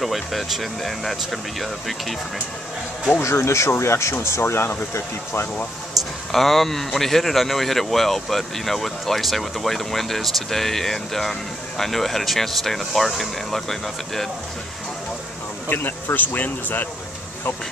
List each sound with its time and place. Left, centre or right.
0.0 s speech: centre
3.2 s speech: left
5.9 s speech: centre
15.7 s speech: left